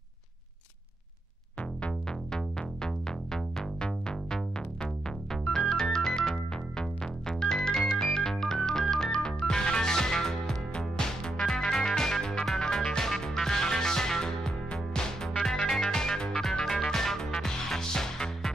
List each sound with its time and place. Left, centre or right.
2.3 s music: centre